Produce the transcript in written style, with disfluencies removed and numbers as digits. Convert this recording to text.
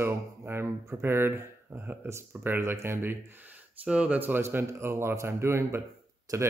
So I'm prepared, as prepared as I can be. So that's what I spent a lot of time doing, but today.